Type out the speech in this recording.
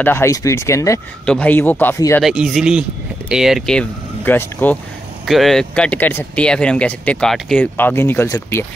ज़्यादा high speeds के अंदर, तो भाई वो काफ़ी ज़्यादा ईजिली एयर के गस्ट को कट कर सकती है, या फिर हम कह सकते हैं काट के आगे निकल सकती है।